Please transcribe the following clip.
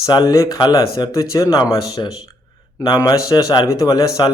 সাল্লি খালাস অর্থ হচ্ছে নামাজ শেষ। নামাজ শেষ আরবিতে বলে।